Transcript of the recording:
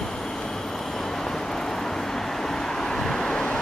(no speech)